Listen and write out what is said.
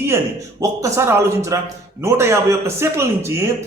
అని. ఒక్కసారి ఆలోచించరా, 151 సీట్ల నుంచి